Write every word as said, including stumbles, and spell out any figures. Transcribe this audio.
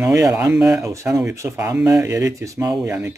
الثانوية العامة أو ثانوي بصفة عامة يا ريت يسمعوا يعني.